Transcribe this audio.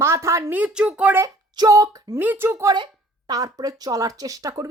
মাথা নিচু করে, চোখ নিচু করে তারপরে চলার চেষ্টা করবি।